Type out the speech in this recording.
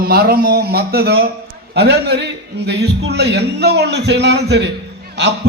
மரமோ மற்றதோ, அதே மாதிரி இந்த ஸ்கூலில் என்ன ஒன்று செய்யலாலும் சரி.